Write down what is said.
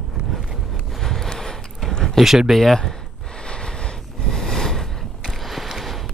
It should be, yeah.